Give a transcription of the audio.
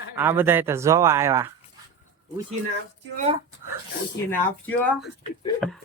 આ બધા તો જોવા આવ્યા. ઉછીને આપજો, ઉછીને આપજો.